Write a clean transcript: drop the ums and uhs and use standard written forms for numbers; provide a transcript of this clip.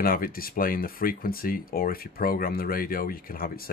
Can have it displaying the frequency, or if you program the radio, you can have it say